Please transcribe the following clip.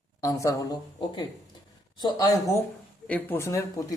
Answer হলো। ওকে, so I hope এই প্রশ্নের প্রতি।